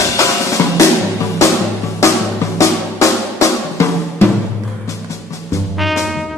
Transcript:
(no speech)